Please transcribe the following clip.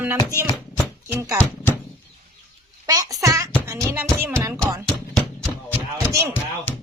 น้ำจิ้มกินกับ แปะซะ อันนี้น้ำจิ้มอันนั้นก่อน น้ำจิ้ม